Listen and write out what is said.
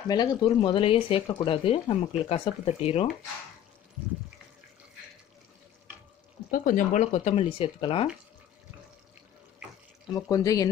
மிளகுத்தூள் முதலையே சேர்க்கக்கூடாது, நமக்கு கசப்பு தட்டிடும். இப்போ கொஞ்சம் போல் கொத்தமல்லி சேர்த்துக்கலாம். நம்ம கொஞ்சம் எண்ணெய்.